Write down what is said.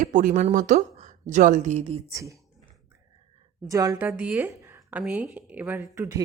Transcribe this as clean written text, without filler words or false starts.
পরিমাণ মতো জল দিয়ে দিচ্ছি। জলটা দিয়ে আমি এবার একটু ঢেকে।